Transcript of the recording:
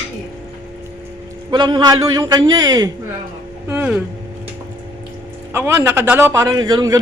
Walang halo yung kanya eh. Wala nga. Ako nga, nakadalawa, parang ganun-ganun.